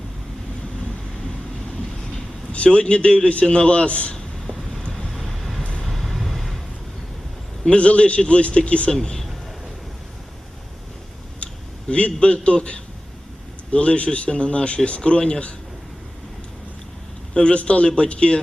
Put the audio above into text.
Сьогодні дивлюся на вас. Ми залишились такі самі. Відбиток залишився на наших скронях. Ми вже стали батьки.